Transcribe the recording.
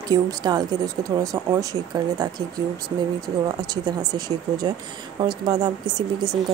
Cubes डाल के तो उसको थोड़ा सा और शेक कर लें ताकि क्यूब्स में भी थोड़ा अच्छी तरह से शेक हो जाए। और उसके बाद आप किसी भी किस्म का।